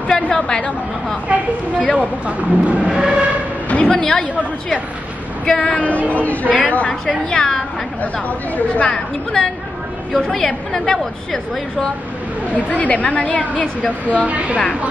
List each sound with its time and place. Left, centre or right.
0.1 s a woman's voice: centre
2.0 s speech: right
2.9 s a sound: centre
3.6 s a sound: left
3.9 s a woman's voice: centre
5.4 s a woman's voice: centre
8.5 s speech: left
8.9 s a woman's voice: centre
12.5 s speech: left
14.2 s speech: right